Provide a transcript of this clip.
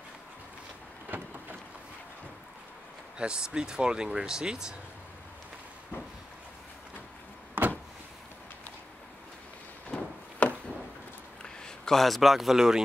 Has split folding rear seats. Car has black velour.